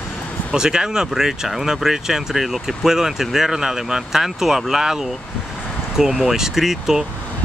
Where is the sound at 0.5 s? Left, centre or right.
Centre.